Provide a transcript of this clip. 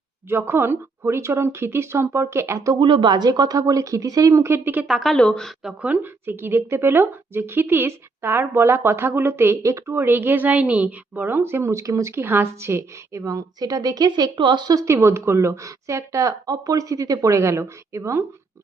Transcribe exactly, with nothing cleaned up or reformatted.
যখন হরিচরণ ক্ষিতীশ সম্পর্কে এতগুলো বাজে কথা বলে ক্ষিতীশেরই মুখের দিকে তাকালো, তখন সে কী দেখতে পেল যে ক্ষিতীশ তার বলা কথাগুলোতে একটুও রেগে যায়নি, বরং সে মুচকি মুচকি হাসছে এবং সেটা দেখে সে একটু অস্বস্তি বোধ করলো। সে একটা অপরিস্থিতিতে পড়ে গেল এবং।